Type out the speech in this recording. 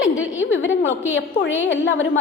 അല്ലെങ്കിൽ ഈ വിവരങ്ങളൊക്കെ എപ്പോഴേ എല്ലാവരും